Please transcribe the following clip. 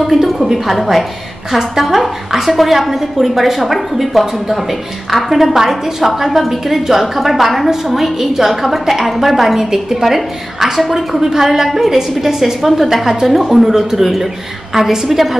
কিন্তু খুবই ভালো হয়, খাস্তা হয়। আশা করি আপনাদের পরিবারের সবার খুবই পছন্দ হবে। আপনারা বাড়িতে সকাল বা বিকেলের জলখাবার বানানোর সময় এই জলখাবারটা একবার বানিয়ে দেখতে পারেন। আশা করি খুবই ভালো লাগবে। রেসিপিটা শেষ পর্যন্ত দেখার জন্য অনুরোধ রইল। আর রেসিপিটা ভালো